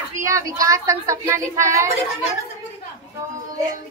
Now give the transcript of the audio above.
प्रिया विकास संग सपना लिखा है तो।